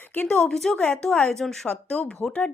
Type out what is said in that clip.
কিন্তু অভিযোগ, এত আয়োজন সত্ত্বেও ভোটার।